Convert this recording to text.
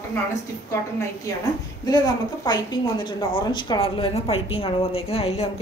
ആണ്, stiff cotton നൈറ്റിയാണ്. ഇതിൽ നമുക്ക് പൈപ്പിംഗ് വന്നിട്ടുണ്ട്. ഓറഞ്ച് കളറിൽ വരുന്ന പൈപ്പിംഗ് ആണ് വന്നേക്കുന്നത്. അതിൽ നമുക്ക്